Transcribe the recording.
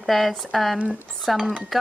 There's some